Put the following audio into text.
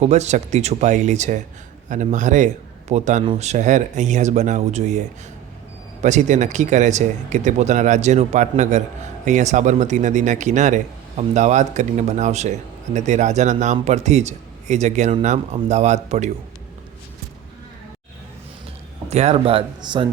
ખૂબ જ શક્તિ છુપાયેલી છે અને મારે પોતાનું શહેર અહીંયા જ બનાવવું જોઈએ. પછી તે નક્કી કરે છે કે તે પોતાના રાજ્યનું પાટનગર અહીંયા સાબરમતી નદીના કિનારે અમદાવાદ કરીને બનાવશે અને તે રાજાના નામ પરથી જ એ જગ્યાનું નામ અમદાવાદ પડ્યું. ત્યારબાદ સન.